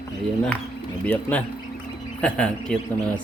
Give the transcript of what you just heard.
Ayan na, nabiyak na. Cute naman.